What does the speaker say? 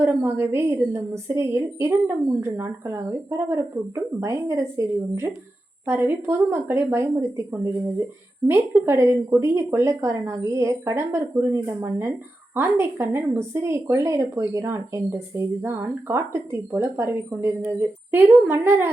ஓரமாகவே இருந்த முசிறியில் 2-3 நாட்களாகவே பரபரப்பூட்டும் பயங்கர செய்தி ஒன்று பரவி பொதுமக்களை பயமுறுத்தி கொண்டிருந்தது. மேற்கு கடலின் கொடிய கொள்ளைக்காரனாகிய கடம்பர் குறுநில மன்னன் ஆந்தைக்கண்ணன் முசிறியை கொள்ளையிடப் போகிறான் என்ற செய்திதான் காட்டுத்தீ போல பரவி கொண்டிருந்தது. பெரும் மன்னராக.